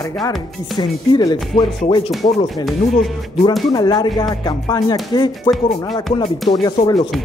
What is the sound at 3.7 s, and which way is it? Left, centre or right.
Speech, centre.